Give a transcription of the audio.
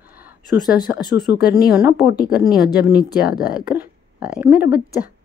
सुसु करनी हो ना, पोटी करनी हो, जब नीचे आ जाया कर। आए मेरा बच्चा।